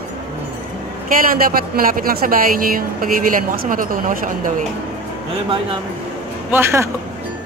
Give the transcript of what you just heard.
Kaya lang dapat malapit lang sa bahay niyo yung pagbibilan mo kasi matutunaw siya on the way. Ano yung bahay namin? Wow!